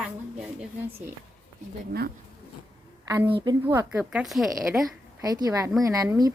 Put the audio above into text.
เดี๋ยวเรื่องสิให้เบิ่งเนาะ อันนี้เป็นพวกเกือบกะแขเด้อไผที่ว่ามื้อนั้นมี